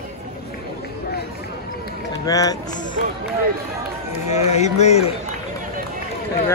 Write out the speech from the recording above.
Congrats. Yeah, he made it. Congrats.